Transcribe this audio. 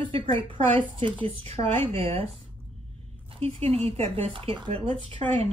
It's a great price to just try this. He's going to eat that biscuit, but let's try another.